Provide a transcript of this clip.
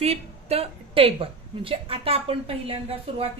Sweep the table. म्हणजे आता आपण पहिल्यांदा सुरुवातीला.